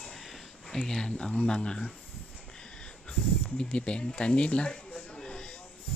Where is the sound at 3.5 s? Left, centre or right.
Left.